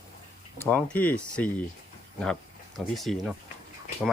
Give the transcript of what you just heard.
ท้องที่4นะครับท้องที่4เนาะ ประมาณ